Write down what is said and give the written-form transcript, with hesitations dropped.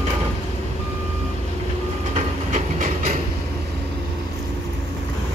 (no speech)